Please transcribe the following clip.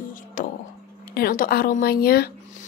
Gitu. Dan untuk aromanya